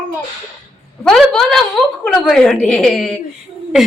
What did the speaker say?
போதும் போதும், மூக்குக்குள்ள போயிடும்.